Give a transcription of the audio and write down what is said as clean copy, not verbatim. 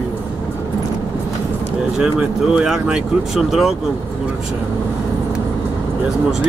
Jedziemy tu jak najkrótszą drogą, kurczę. Jest możliwe.